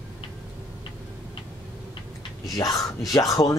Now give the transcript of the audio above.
Jacholney.